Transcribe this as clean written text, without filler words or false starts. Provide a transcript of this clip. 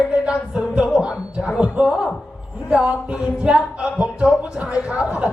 ได้นั่งซึมทั้งวันจ้ะ โอ้โหอีดอกบีบเชียว เออผมโจ๊กผู้ชายครับ